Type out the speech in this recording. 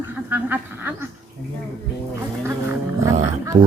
ปู